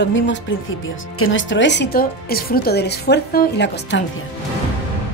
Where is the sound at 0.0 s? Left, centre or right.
Left.